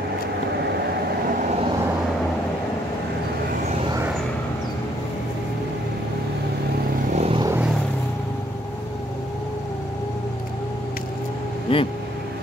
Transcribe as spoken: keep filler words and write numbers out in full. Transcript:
Hmm.